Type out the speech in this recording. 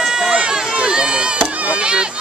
No, you're good.